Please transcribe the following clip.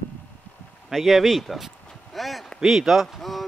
Ma chi è Vito? Eh? Vito? No,